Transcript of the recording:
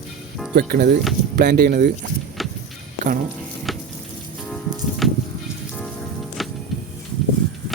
വെക്കണത്, പ്ലാന്റ് ചെയ്യണത് കാണാം.